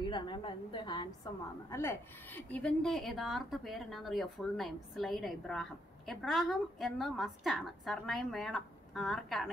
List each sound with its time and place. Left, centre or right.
0.1 s a woman's voice: centre